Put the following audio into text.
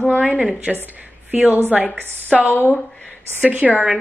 Line, and it just feels like so secure and